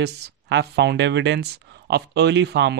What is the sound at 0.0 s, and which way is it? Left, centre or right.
Speech, right.